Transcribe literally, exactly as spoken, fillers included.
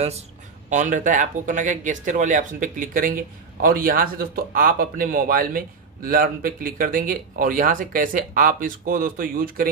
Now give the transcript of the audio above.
On रहता है। आपको करना क्या है, गेस्चर वाले ऑप्शन पे क्लिक करेंगे और यहाँ से दोस्तों आप अपने मोबाइल में लर्न पे क्लिक कर देंगे और यहाँ से कैसे आप इसको दोस्तों यूज करेंगे।